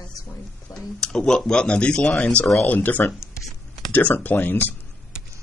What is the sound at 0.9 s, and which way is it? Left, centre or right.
Speech, centre.